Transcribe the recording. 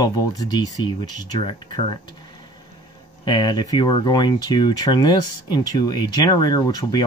12 volts DC, which is direct current. And if you were going to turn this into a generator, which will be